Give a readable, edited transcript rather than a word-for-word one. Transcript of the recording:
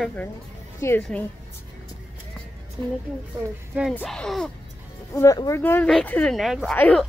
Excuse me. I'm looking for a friend. We're going back to the next aisle.